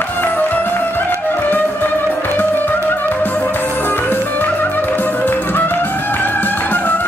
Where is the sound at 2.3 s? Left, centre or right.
Left.